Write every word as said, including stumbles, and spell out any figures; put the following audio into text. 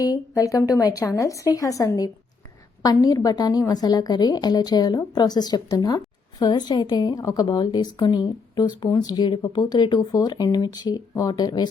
Welcome to my channel Sriha Sandeep. Paneer బఠానీ masala curry ఎలా చేయాలో ప్రాసెస్ చెప్తున్నా. ఫస్ట్ అయితే ఒక బౌల్ తీసుకొని టూ స్పూన్స్ జీడిపప్పు, three to four ఎండుమిర్చి, వాటర్ వేసి.